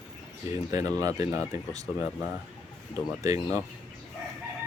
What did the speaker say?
Hihintay na lang natin ang ating customer na dumating, no?